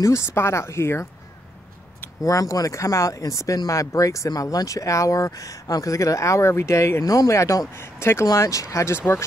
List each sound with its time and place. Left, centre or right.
0.0 s speech: left
2.2 s speech: left
7.0 s speech: left
7.7 s speech: left
8.4 s speech: left